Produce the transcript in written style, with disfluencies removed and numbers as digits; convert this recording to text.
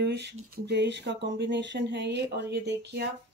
Greyish का combination है ये। और ये देखिए आप।